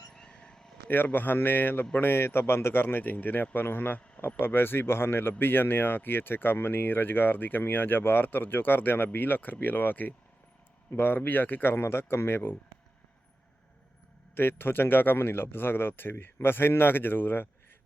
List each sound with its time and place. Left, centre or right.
0.1 s vehicle: centre
0.9 s speech: left
14.3 s speech: left